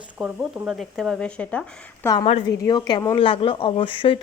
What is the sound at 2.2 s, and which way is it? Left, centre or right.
A woman's voice, left.